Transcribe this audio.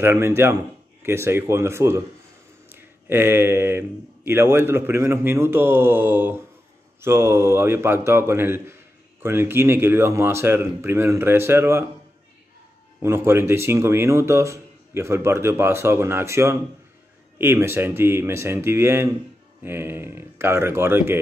Realmente amo, que es seguir jugando al fútbol. Y la vuelta, los primeros minutos, yo había pactado con el kine que lo íbamos a hacer primero en reserva, unos 45 minutos, que fue el partido pasado con acción, y me sentí bien. Cabe recordar que